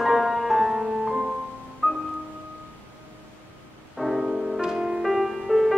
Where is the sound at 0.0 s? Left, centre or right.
Centre.